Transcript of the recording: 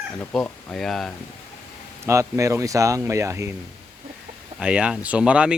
Ano po? Ayan. At merong isang mayahin. Ayan. So maraming